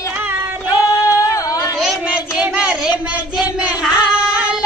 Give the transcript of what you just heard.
रे। रिम झिम रिम झिम।